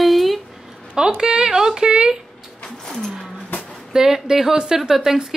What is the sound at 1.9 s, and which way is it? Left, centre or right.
Speech, right.